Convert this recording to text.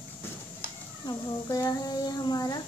अब हो गया है ये हमारा।